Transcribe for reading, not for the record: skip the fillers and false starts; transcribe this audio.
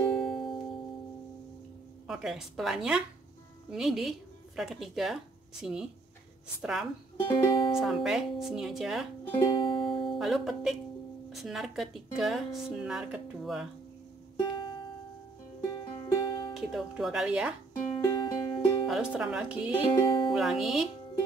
Oke, pelannya ini di fret ketiga sini, strum sampai sini aja. Lalu petik senar ketiga, senar kedua. Gitu, dua kali ya. Lalu strum lagi, ulangi.